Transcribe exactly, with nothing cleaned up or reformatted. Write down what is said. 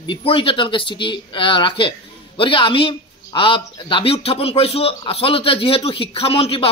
বিপৰীতে তেওঁলোকে স্থিতি ৰাখে। গতিকে আমি দাবী উত্থাপন কৰিছোঁ, আচলতে যিহেতু শিক্ষামন্ত্ৰী বা।